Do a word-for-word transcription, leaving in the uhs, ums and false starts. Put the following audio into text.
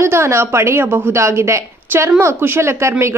ಅನುದಾನ ಪಡೆಯಬಹುದಾಗಿದೆ. ಚರ್ಮ ಕುಶಲಕರ್ಮಿಗಳು.